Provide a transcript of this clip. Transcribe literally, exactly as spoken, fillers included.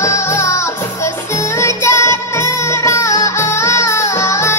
Kesejahteraan.